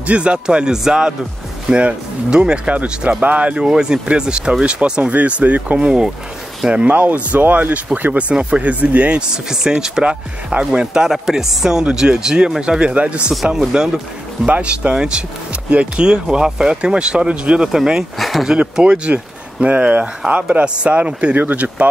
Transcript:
Desatualizado, né, do mercado de trabalho, ou as empresas talvez possam ver isso daí como, né, maus olhos, porque você não foi resiliente o suficiente para aguentar a pressão do dia a dia, mas na verdade isso está mudando bastante. E aqui o Rafael tem uma história de vida também, onde ele pôde, né, abraçar um período de pausa.